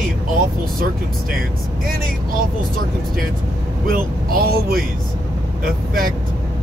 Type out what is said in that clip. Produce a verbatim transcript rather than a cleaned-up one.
Any awful circumstance, any awful circumstance will always affect